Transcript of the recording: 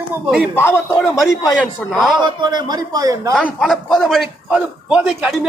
நீ பாவத்தோடு மரிப்பாயன்னு சொன்னா, பாவத்தோட மரிப்பாய் என்றால், நான் பல போதைக்கு அடிமை.